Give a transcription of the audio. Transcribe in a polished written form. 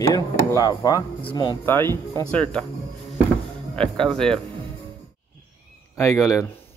Primeiro, lavar, desmontar e consertar. Vai ficar zero. Aí, galera.